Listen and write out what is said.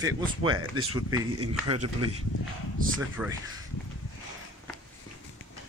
If it was wet, this would be incredibly slippery.